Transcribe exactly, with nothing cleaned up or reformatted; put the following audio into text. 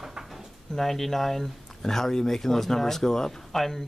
ninety-nine. And how are you making those numbers go up? I'm